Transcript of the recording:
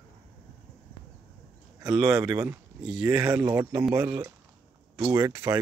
Hello everyone, ये है lot number 285।